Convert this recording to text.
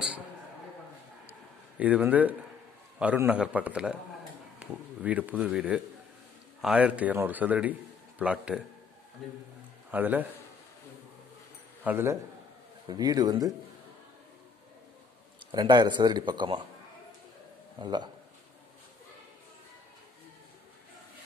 இது வந்து அருண் நகர் பக்கத்தில் வீடு, புது வீடு, 1200 சதுரடி பிளாட்டு. அதில் வீடு வந்து 2000 சதுரடி பக்கமாக நல்லா.